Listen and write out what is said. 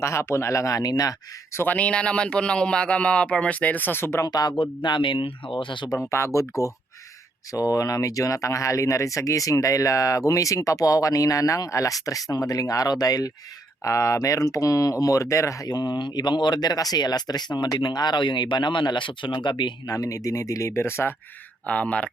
Kahapon alanganin na. So kanina naman po ng umaga, mga farmers, dahil sa sobrang pagod namin o sa sobrang pagod ko, so na medyo natanghali na rin sa gising dahil gumising pa po ako kanina ng alas 3 ng madaling araw dahil meron pong umorder. Yung ibang order kasi alas 3 ng madaling araw, yung iba naman alas 8 ng gabi namin idinideliver sa market.